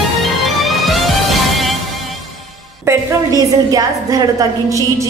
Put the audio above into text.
Petrol, diesel, gas ధరలు తగ్గించి.